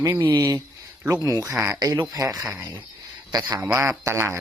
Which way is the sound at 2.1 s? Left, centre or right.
Right.